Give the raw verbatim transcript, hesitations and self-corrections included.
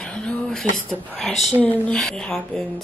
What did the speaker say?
I don't know if it's depression. It happens.